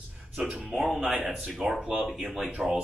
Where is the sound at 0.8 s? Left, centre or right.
Centre.